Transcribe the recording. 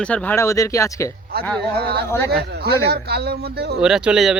Sir ভাড়া ওদের কি আজকে? ওরা চলে যাবে।